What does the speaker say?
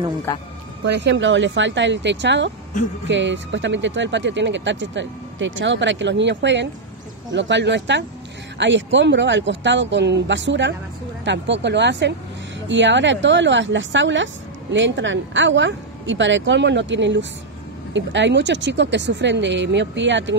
Nunca. Por ejemplo, le falta el techado, que supuestamente todo el patio tiene que estar techado para que los niños jueguen, lo cual no está. Hay escombro al costado con basura, tampoco lo hacen. Y ahora todas las aulas le entran agua y para el colmo no tienen luz. Y hay muchos chicos que sufren de miopía.